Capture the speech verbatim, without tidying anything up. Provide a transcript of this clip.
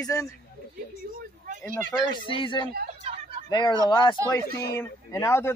Season, in the first season, they are the last place team, and now they're